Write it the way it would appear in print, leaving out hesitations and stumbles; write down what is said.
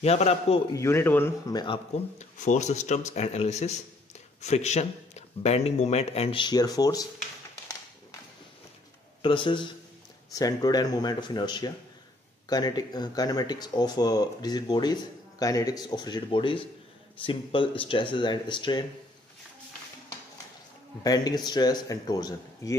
यहाँ पर आपको unit 1 में आपको force systems and analysis, friction, bending moment and shear force, trusses, centroid and moment of inertia, kinematics of rigid bodies, kinetics of rigid bodies, simple stresses and strain, bending stress and torsion, ये।